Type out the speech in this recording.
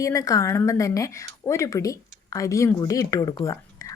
എന്ന് കാണുമ്പം തന്നെ ഒരു പിടി അരിയും കൂടി ഇട്ട് കൊടുക്കുക.